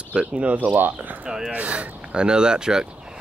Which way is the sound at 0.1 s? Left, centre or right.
Right.